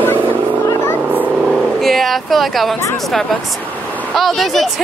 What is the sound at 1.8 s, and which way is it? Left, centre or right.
Speech, centre.